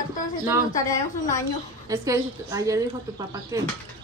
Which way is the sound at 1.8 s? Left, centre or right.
Centre.